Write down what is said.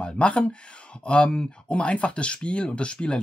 Mal machen, um einfach das Spiel und das Spielerlebnis